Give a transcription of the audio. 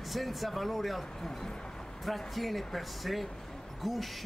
Senza valore alcuno, trattiene per sé gusci.